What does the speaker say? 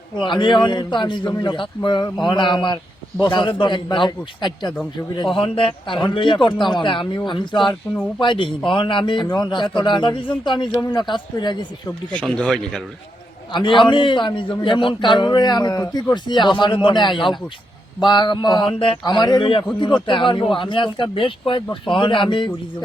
আমি এখন তো আমি জমি আমার বছরে একবার কাটটা ধ্বংস করে তখন কি করতাম আমি? আমি তো আর কোনো উপায় দেখি না। তখন আমি এতটা পর্যন্ত আমি জমিনে কাজ করে গেছি সবজি কাটতে। সন্দেহ হয়নি কারোর? আমি এমন কারণে আমি ক্ষতি করছি আমার মনে আয় করছি বা আমার এরকম ক্ষতি করতে পারবো। আমি আজকে বেশ কয়েক বছর ধরে আমি।